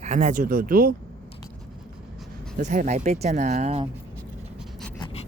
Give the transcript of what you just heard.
안아줘 너도? 너 살 많이 뺐잖아.